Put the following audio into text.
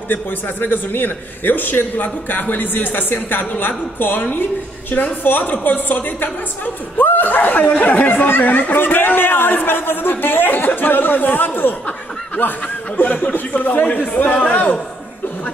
Depois trazendo a gasolina, eu chego do lado do carro, o Eliseu está sentado do lado do cone, tirando foto, o pôr do sol deitado no asfalto. Aí ele tá resolvendo o problema. Fiquei meia hora esperando fazendo o quê? Tirando foto. Uai. O cara cutícula da unha. Não.